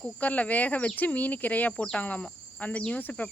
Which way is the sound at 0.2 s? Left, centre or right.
Left.